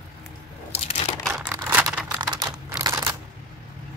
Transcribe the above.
(no speech)